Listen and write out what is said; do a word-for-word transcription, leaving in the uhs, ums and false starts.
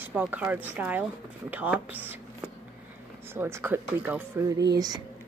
Baseball card style from Topps. So let's quickly go through these.